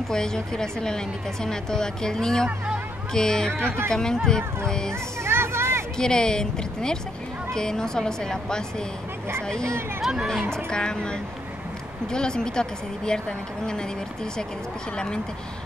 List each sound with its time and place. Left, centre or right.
0.1 s speech: centre
5.2 s music: right
5.9 s speech: centre